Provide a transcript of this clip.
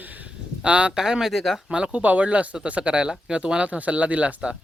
काय माहिती आहे का, मला खूप आवडलं असतं तसं करायला किंवा तुम्हाला सल्ला दिला असता.